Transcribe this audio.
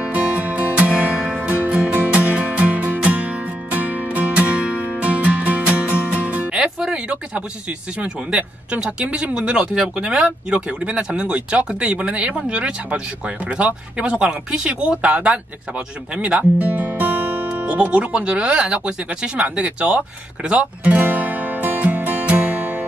F를 이렇게 잡으실 수 있으시면 좋은데 좀 잡기 힘드신 분들은 어떻게 잡을 거냐면 이렇게 우리 맨날 잡는 거 있죠? 근데 이번에는 1번 줄을 잡아주실 거예요. 그래서 1번 손가락은 피시고 따단 이렇게 잡아주시면 됩니다. 5번, 5, 6번 줄은 안 잡고 있으니까 치시면 안 되겠죠? 그래서.